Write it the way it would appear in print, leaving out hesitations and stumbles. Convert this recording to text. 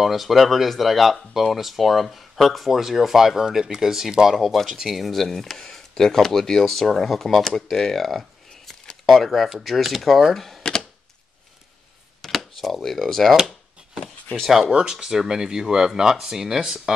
Bonus, whatever it is that I got bonus for him. Herc 405 earned it because he bought a whole bunch of teams and did a couple of deals. So we're going to hook him up with a autograph or jersey card. So I'll lay those out. Here's how it works, because there are many of you who have not seen this.